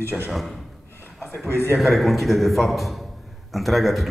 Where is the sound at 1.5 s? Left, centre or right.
Left.